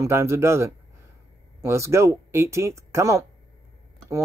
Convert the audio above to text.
Sometimes it doesn't. Let's go. 18th. Come on.